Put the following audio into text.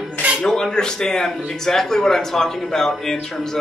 You'll understand exactly what I'm talking about in terms